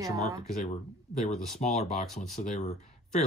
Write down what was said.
Market because they were the smaller box ones, so they were fairly.